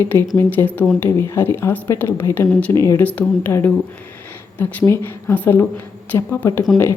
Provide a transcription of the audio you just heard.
Treatment చేస్తూ ఉంటే Vihari hospital బయట నుంచి ఏడుస్తూ ఉంటాడు. లక్ష్మి అసలు చెప్ప పట్టకుండా.